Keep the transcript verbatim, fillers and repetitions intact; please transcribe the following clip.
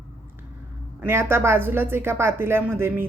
आणि आता बाजूलाच एका पातेल्यामध्ये मी.